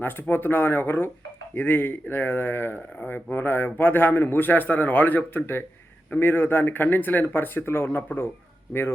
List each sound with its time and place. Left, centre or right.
0.0 s a man's voice: left